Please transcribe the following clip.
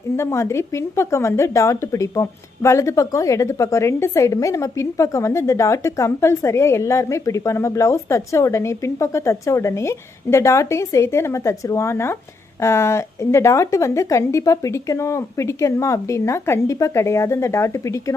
இந்த மாதிரி பின்பக்கம் வந்து டாட்டு பிடிப்போம். வலது பக்கம் இடது பக்கம் ரெண்டு சைடுமே நம்ம பின்பக்கம் வந்து இந்த டாட்டு கம்பல்சரியாக எல்லாருமே பிடிப்போம். நம்ம ப்ளவுஸ் தச்ச உடனே பின்பக்கம் தச்ச உடனே இந்த டாட்டையும் சேர்த்தே நம்ம தச்சிருவோம். ஆனால் இந்த டாட்டு வந்து கண்டிப்பாக பிடிக்கணுமா அப்படின்னா கண்டிப்பாக கிடையாது. இந்த டாட்டு பிடிக்கணும்.